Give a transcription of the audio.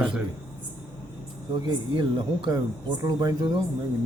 તો કે એ હું કે પોટલું બાંધ્યું હતું. મેં.